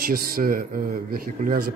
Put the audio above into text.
Ce se vehiculează.